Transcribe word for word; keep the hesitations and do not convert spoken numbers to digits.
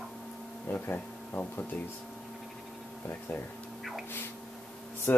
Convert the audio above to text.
Okay, I'll put these back there. So.